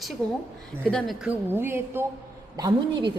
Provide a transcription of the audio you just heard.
치고 네. 그다음에 그 위에 또 나뭇잎이.